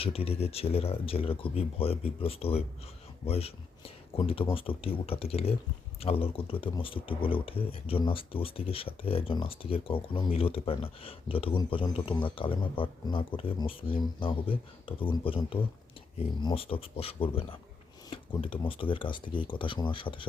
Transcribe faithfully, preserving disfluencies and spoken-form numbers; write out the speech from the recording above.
দৃশ্যটি দেখে ছেলেরা জেলেরা খুবই ভয়ে বিধ্বস্ত হয়ে ভয়ে খণ্ডিত মস্তকটি উঠাতে গেলে আল্লাহর কুদরতে মস্তকটি বলে ওঠে, একজন নাস্তিক আস্তিকের সাথে একজন নাস্তিকের কখনো মিল হতে পারে না। যতক্ষণ পর্যন্ত তোমরা কালেমা পাঠ না করে মুসলিম না হবে ততক্ষণ পর্যন্ত এই মস্তক স্পর্শ করবে না। খণ্ডিত মস্তকের কাছ থেকে এই কথা শোনার সাথে সাথে।